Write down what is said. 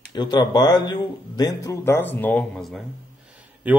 Eu trabalho dentro das normas, né? Eu